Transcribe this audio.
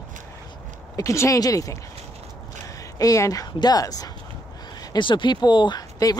It can change anything. And does. And so people, they